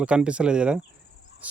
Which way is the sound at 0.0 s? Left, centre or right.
Centre.